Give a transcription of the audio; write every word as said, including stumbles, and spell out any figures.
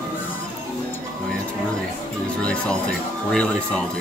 Oh yeah, it's really, it is really salty. Really salty.